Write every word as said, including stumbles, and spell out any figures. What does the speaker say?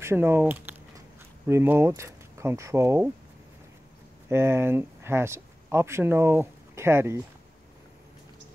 Optional remote control and has optional caddy.